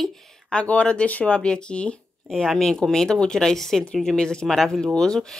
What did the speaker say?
Agora, deixa eu abrir aqui a minha encomenda. Vou tirar esse centrinho de mesa aqui maravilhoso.